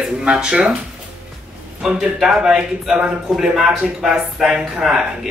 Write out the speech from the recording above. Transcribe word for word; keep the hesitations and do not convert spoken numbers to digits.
Matsche. Und dabei gibt's aber eine Problematik, was deinen Kanal angeht.